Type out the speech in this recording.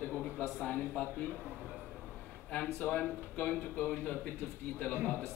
The Google Plus sign-in button. And so I'm going to go into a bit of detail about the